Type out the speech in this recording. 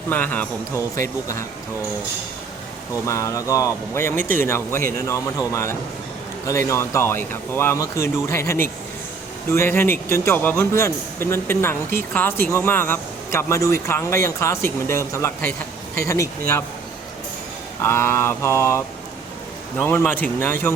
มาหาผมโทร Facebook อะครับโทรมาแล้วก็ผมก็ยังไม่ตื่นนะผมก็เห็นว่าน้องมันโทรมาแล้ว ก็เลยนอนต่ออีกครับ เพราะว่าเมื่อคืนดูไททานิก ดูไททานิกจนจบอะเพื่อนๆมันเป็นหนังที่คลาสสิกมากๆครับ กลับมาดูอีกครั้งก็ยังคลาสสิกเหมือนเดิมสำหรับไททานิกนะครับ พอ น้องมันมาถึงนะช่วง